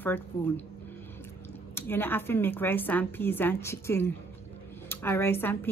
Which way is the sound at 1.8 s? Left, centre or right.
Centre.